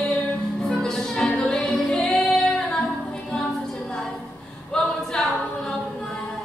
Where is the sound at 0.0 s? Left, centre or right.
Centre.